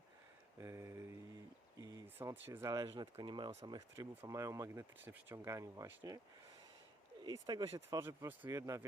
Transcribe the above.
I są od siebie zależne, tylko nie mają samych trybów, a mają magnetyczne przyciąganie właśnie. I z tego się tworzy po prostu jedna